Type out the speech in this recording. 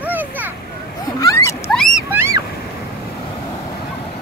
What is that?